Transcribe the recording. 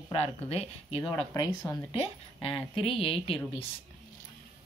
சூப்பராக இருக்குது. இதோட ப்ரைஸ் வந்துட்டு 380 ருபீஸ்.